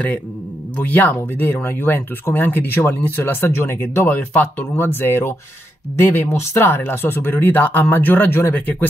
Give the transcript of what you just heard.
Vogliamo vedere una Juventus, come anche dicevo all'inizio della stagione, che dopo aver fatto l'1-0 deve mostrare la sua superiorità, a maggior ragione perché questa